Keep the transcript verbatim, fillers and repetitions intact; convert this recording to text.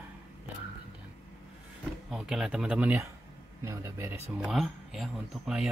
Jalan kencang. Oke lah teman-teman ya, ini udah beres semua ya untuk layar.